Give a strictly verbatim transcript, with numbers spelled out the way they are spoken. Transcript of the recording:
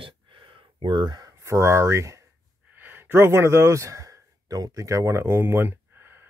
Were Ferrari. Drove one of those. Don't think I want to own one.